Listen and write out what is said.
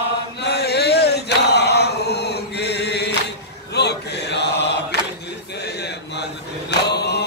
नहीं जाऊंगी, रोके आबिद से ये मज़लूम।